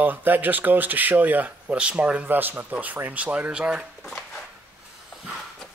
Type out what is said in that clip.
That just goes to show you what a smart investment those frame sliders are.